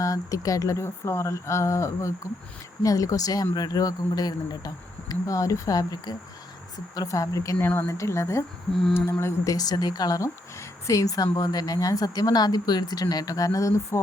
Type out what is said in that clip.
തിക്കായിട്ടുള്ളൊരു floral വർക്കും പിന്നെ അതിൽ കുറച്ച് എംബ്രോയ്ഡറി വർക്കും കൂടെ വരുന്നുണ്ട് കേട്ടോ. അപ്പോൾ ആ ഒരു fabric super fabric തന്നെയാണ് വന്നിട്ടുള്ളത്. നമ്മൾ ഉദ്ദേശിച്ചതേ കളറും സെയിം സംഭവം തന്നെ. ഞാൻ സത്യം പറഞ്ഞാൽ ആദ്യം പേടിച്ചിട്ടുണ്ട് കേട്ടോ, കാരണം അതൊന്ന്.